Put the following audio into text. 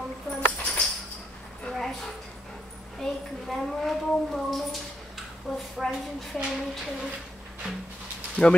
Rest. Make memorable moments with friends and family too. Nobody.